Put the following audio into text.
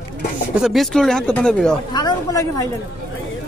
अच्छा, 20 किलो हाथ कितना देबे? 18 रुपये लगी भाई।